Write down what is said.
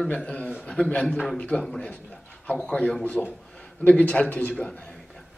만들기도 한번 했습니다. 한국학 연구소. 근데 그게 잘 되지가 않아요. 그러니까.